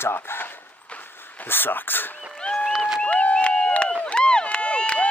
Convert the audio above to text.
Top. This sucks.